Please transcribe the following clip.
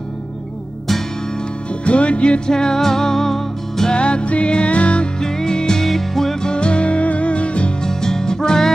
Could you tell that the empty quiver?